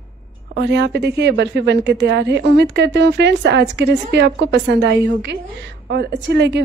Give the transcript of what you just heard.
और यहाँ पे देखिए बर्फ़ी बन के तैयार है। उम्मीद करती हूँ फ्रेंड्स आज की रेसिपी आपको पसंद आई होगी और अच्छी लगी।